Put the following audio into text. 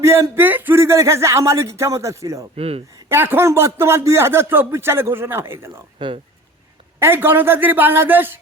BNP চুরি করে খেয়েছে, আওয়ামী লীগ ক্ষমতা ছিল। এখন বর্তমান 2024 সালে ঘোষণা হয়ে গেল এই গণতান্ত্রিক বাংলাদেশ।